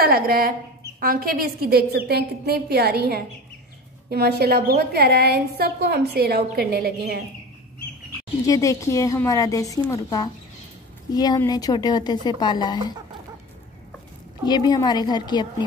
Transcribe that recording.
लग रहा है। आंखें भी इसकी देख सकते हैं कितनी प्यारी हैं। ये माशाल्लाह बहुत प्यारा है। इन सबको हम सेल आउट करने लगे हैं। ये देखिए हमारा देसी मुर्गा, ये हमने छोटे होते से पाला है। ये भी हमारे घर की अपनी।